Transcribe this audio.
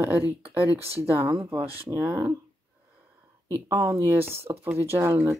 Eric Sidan właśnie. I on jest odpowiedzialny.